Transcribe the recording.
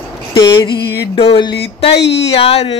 तेरी डोली तैयार।